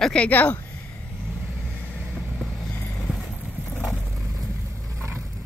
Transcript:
Okay, go.